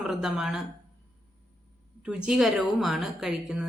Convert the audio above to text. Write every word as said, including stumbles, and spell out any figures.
സമൃദ്ധമാണ്, രുചികരവുമാണ് കഴിക്കുന്നത്.